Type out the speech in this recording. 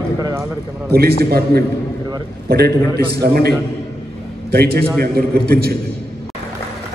Police department పడేటువంటి శ్రమని దయచేసి మీ అందరూ గుర్తించండి.